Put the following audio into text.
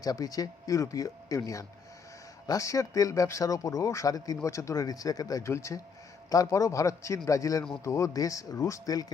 চাপিয়েছে ইউরোপীয় ইউনিয়ন। রাশিয়ার তেল ব্যবসার ওপরও 3.5 বছর ধরে নিষেধাজ্ঞা ঝুলছে। তারপরও ভারত, চীন, ব্রাজিলের মতো দেশ রুশ তেল।